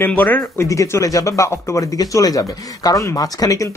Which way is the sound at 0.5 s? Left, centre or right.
Left.